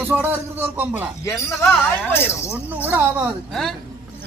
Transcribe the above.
Soda இருக்கிறது ஒரு பொம்பளை. என்னதான் ஆகி போயிரும். ஒண்ணு கூட ஆகாது. ஆ?